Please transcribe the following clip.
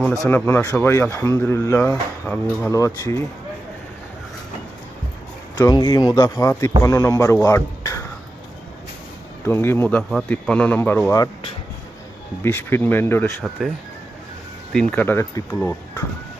কেমন আছেন আপনারা সবাই? আলহামদুলিল্লাহ, আমিও ভালো আছি। টঙ্গী মুদাফা 53 নম্বর ওয়ার্ড, টঙ্গী মুদাফা 53 নম্বর word, 20 fit main রোডের সাথে 3 কাটার একটি প্লট।